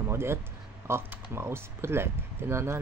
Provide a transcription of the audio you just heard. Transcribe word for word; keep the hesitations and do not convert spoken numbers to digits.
Mẫu đê ích, oh, mẫu Bullet, cho nên nó.